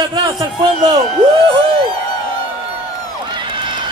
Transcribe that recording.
Atrás, al fondo. ¡Woohoo!